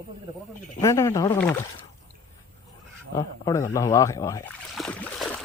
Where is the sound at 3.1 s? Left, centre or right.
Centre.